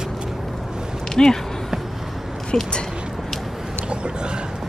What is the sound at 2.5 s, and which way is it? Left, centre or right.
Speech, left.